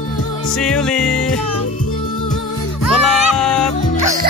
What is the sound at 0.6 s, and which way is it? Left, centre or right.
Music, centre.